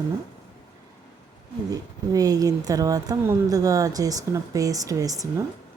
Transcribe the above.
ఇది వేగిన తర్వాత ముందుగా చేసుకున్న పేస్ట్ వేస్తున్నా.